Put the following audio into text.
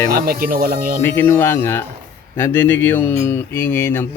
Ah, may kinuha lang yon. May kinuha nga, nadinig yung ingay ng